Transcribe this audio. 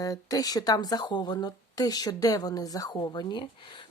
Те, що там заховано, те, що де вони заховані.